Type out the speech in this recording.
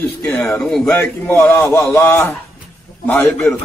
Quem era? Um velho que morava lá na Ribeira.